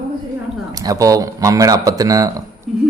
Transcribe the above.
അപ്പോൾ മമ്മിയുടെ അപ്പത്തിന്.